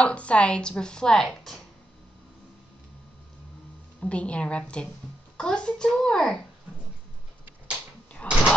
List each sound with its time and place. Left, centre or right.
0.0 s speech: left; by 1.6 s centre
4.0 s speech: left
8.3 s a sound: left